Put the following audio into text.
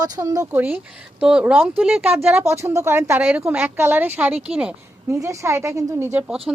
পছন্দ করি। তো রং তুলির কাজ যারা পছন্দ করেন তারা এরকম এক কালারের শাড়ি কিনে নিজের শাড়িটা কিন্তু নিজের পছন্দ।